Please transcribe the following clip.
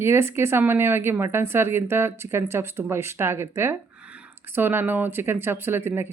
ಈರಸ್ಗೆ ಸಾಮಾನ್ಯವಾಗಿ mutton ಸಾರಿಗಿಂತ chicken chops ತುಂಬ ಇಷ್ಟ ಆಗುತ್ತೆ. ಸೊ ನಾನು ಚಿಕನ್ ಚಾಪ್ಸಲ್ಲೇ ತಿನ್ನೋಕ್ಕೆ.